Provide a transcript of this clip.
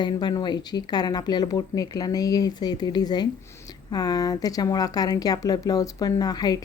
बनवायची, कारण आपल्याला बोटनेकला नाही घ्यायचं आहे ती डिझाईन, त्याच्यामुळं, कारण की आपलं ब्लाऊज पण हाईट.